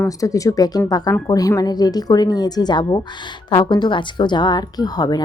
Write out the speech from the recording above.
সমস্ত কিছু প্যাকিং পাকান করে মানে রেডি করে নিয়েছি, যাব, তাও কিন্তু আজকেও যাওয়া আর কি হবে না।